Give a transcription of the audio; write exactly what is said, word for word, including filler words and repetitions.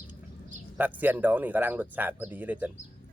ผักเสียนดองนี่กำลังรสชาติพอดีเลยจ้ะ